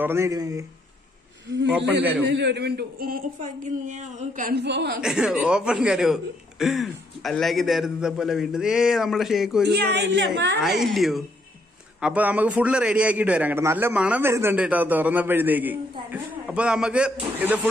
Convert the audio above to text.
തുറന്നു. ഓപ്പൺ കരോ. ഒരു മിനിറ്റ്, ഓഫാക്കി ഞാൻ കൺഫേം. ഓപ്പൺ കരോ. അല്ലെങ്കിൽ നേരത്തെ പോലെ വീണ്ടും നമ്മുടെ ഷേക്ക് ഒരു ആയില്ലയോ? അപ്പൊ നമുക്ക് ഫുള്ള് റെഡി ആക്കിയിട്ട് വരാം കേട്ടോ. നല്ല മണം വരുന്നുണ്ട് കേട്ടോ തുറന്നപ്പോഴത്തേക്ക്. അപ്പൊ നമുക്ക് ഇത് ഫുൾ.